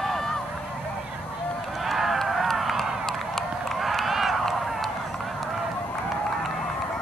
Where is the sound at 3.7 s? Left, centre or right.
Centre.